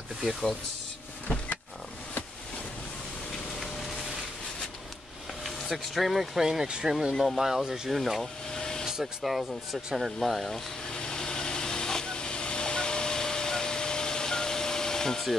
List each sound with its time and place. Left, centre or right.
0.3 s speech: centre
3.5 s a sound: centre
5.4 s speech: centre
7.9 s speech: centre
8.5 s vehicle: centre
8.8 s speech: centre
10.1 s speech: centre
10.9 s vehicle: centre